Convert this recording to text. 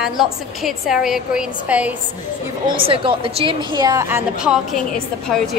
And lots of kids area, green space. You've also got the gym here, and the parking is the podium.